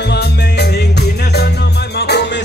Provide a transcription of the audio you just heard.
Meininki, ne sanoo maailman.